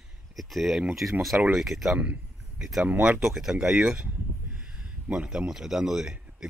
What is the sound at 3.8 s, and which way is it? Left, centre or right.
Speech, right.